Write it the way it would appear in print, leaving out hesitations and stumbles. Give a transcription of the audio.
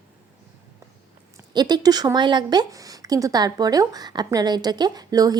এতে একটু সময় লাগবে, কিন্তু তারপরেও আপনারা এটাকে লো।